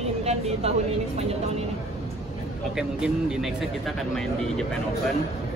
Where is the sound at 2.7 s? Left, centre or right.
Centre.